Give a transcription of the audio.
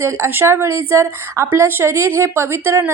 अशा वेळी जर आपलं शरीर हे पवित्र.